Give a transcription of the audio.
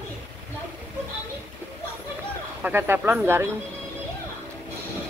Pakai teflon garing.